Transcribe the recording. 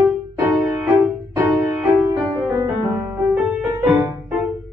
(no speech)